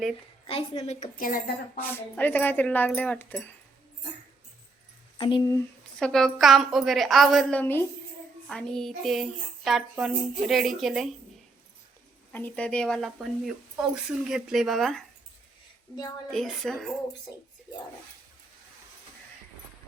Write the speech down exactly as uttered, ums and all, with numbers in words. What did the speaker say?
काहीच नाही मेकअप केला जरा पावडर. अरे, तर काहीतरी लागलंय वाटतं. आणि सगळं काम वगैरे आवरलं मी आणि ते ताट पण रेडी केलंय आणि त्या देवाला पण मी ओवसून घेतलंय बघा. देवाला ते असं. ओपसायचं यार.